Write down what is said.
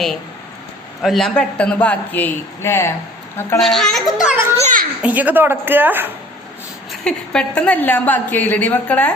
എല്ലാം പെട്ടെന്ന് ബാക്കിയായി അല്ലേ മക്കളെ? എനിക്കൊക്കെ തുടക്കുക. പെട്ടെന്നെല്ലാം ബാക്കിയായില്ലടി മക്കളെ.